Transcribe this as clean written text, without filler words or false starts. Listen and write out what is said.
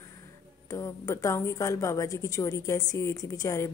तो बताऊंगी कल बाबा जी की चोरी कैसी हुई थी बेचारे।